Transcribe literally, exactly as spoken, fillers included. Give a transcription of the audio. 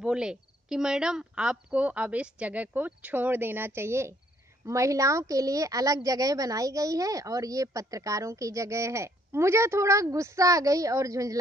बोले कि मैडम, आपको अब इस जगह को छोड़ देना चाहिए, महिलाओं के लिए अलग जगह बनाई गई है और ये पत्रकारों की जगह है। मुझे थोड़ा गुस्सा आ गई और झुंझला।